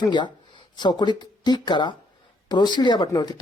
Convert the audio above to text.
घ्या, चौकटीत टिक करा, प्रोसीड या बटनावरती.